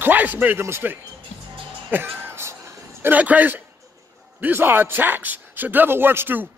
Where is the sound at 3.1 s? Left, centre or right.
Right.